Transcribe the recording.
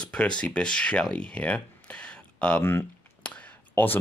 Percy Bysshe Shelley here.